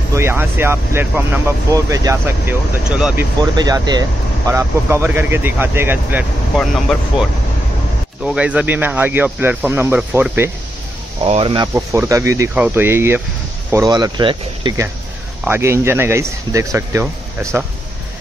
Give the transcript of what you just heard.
तो यहाँ से आप प्लेटफॉर्म नंबर 4 पे जा सकते हो। तो चलो अभी 4 पे जाते हैं और आपको कवर करके दिखाते हैं guys platform number 4। तो गाइस अभी मैं आ गया प्लेटफॉर्म नंबर 4 पे और मैं आपको 4 का व्यू दिखाऊँ तो यही है 4 वाला ट्रैक, ठीक है। आगे इंजन है गाइस, देख सकते हो ऐसा।